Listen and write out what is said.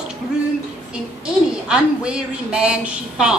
Groom in any unwary man she found.